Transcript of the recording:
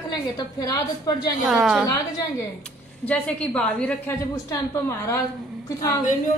लेंगे तब फिर आदत पड़ जाएंगे, तो अच्छे लाग जाएंगे। जैसे कि भाभी रखा जब उस टाइम पे हमारा कितना।